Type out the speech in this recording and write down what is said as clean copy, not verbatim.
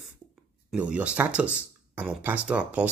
Your status. I'm a pastor, apostle.